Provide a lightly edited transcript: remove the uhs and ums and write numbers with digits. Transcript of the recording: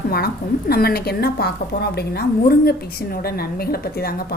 வணக்கம். நம்ம இன்றைக்கி என்ன பார்க்க போகிறோம் அப்படின்னா முருங்கை பிசினோட நன்மைகளை பற்றி தாங்க.